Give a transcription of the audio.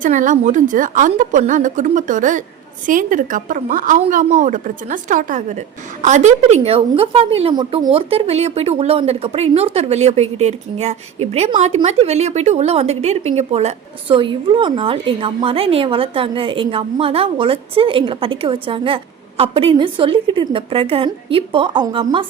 பிரச்சனை எல்லாம் முடிஞ்சு அந்த பொண்ணு அந்த குடும்பத்தோட சேர்ந்ததுக்கு அப்புறமா அவங்க அம்மாவோட பிரச்சனை ஸ்டார்ட் ஆகுது. அது எப்படிங்க உங்கள் ஃபேமிலியில் மட்டும் ஒருத்தர் வெளியே போயிட்டு உள்ளே வந்ததுக்கப்புறம் இன்னொருத்தர் வெளியே போய்கிட்டே இருக்கீங்க? இப்படியே மாற்றி மாற்றி வெளியே போயிட்டு உள்ளே வந்துக்கிட்டே இருப்பீங்க போல. ஸோ இவ்வளோ நாள் எங்கள் அம்மா தான் என்னைய வளர்த்தாங்க, எங்கள் அம்மா தான் உழைச்சி எங்களை படிக்க வச்சாங்க அப்படின்னு சொல்லிக்கிட்டு இருந்த பிரகன் இப்போ அவங்க அம்மா.